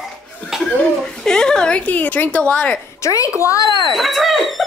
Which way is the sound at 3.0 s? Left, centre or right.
Left.